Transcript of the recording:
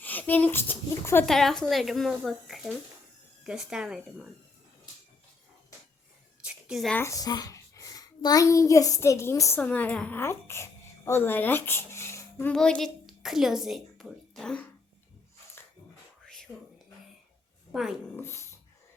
Benim küçüklük fotoğraflarıma bakın. Göstermedim onu. Çok güzeller. Banyo göstereyim son olarak. Böyle klozet burada. Şöyle banyomuz.